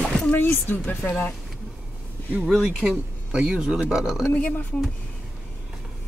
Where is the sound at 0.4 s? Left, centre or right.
Left.